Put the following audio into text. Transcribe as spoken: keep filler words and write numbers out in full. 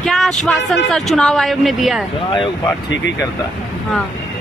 क्या आश्वासन सर चुनाव आयोग ने दिया है? चुनाव आयोग बात ठीक ही करता है। हाँ।